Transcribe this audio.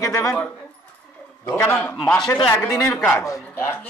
দেবেন? কারণ মাসে তো একদিনের কাজ।